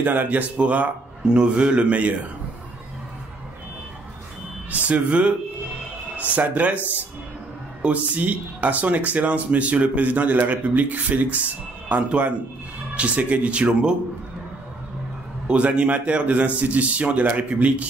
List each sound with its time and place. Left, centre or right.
0.0 s speech: right
1.2 s a man's voice: centre
4.6 s a man's voice: right
7.8 s a man's voice: right
15.4 s a man's voice: right